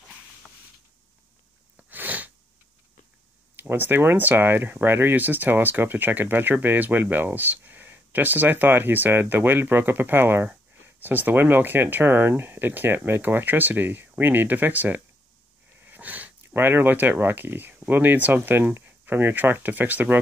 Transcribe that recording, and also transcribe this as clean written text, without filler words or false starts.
Once they were inside, Ryder used his telescope to check Adventure Bay's windmills. Just as I thought, he said, the wind broke a propeller. Since the windmill can't turn, it can't make electricity. We need to fix it. Ryder looked at Rocky. We'll need something from your truck to fix the broken